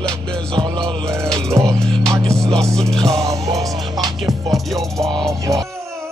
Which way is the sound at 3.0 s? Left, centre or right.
Right.